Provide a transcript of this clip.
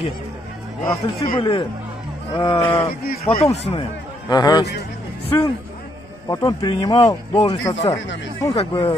А стрельцы были потомственные. Ага. То есть сын потом перенимал должность отца. Ну, как бы.